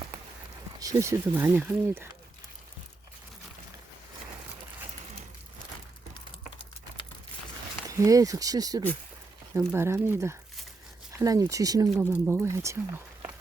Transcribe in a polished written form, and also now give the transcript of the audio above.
실수도 많이 합니다. 계속 실수를 연발합니다. 하나님 주시는 것만 먹어야죠. 뭐.